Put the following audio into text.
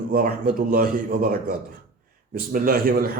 വറഹ്മത്തുള്ളാഹി വബറകാതുഹു. ബിസ്മില്ലാഹി.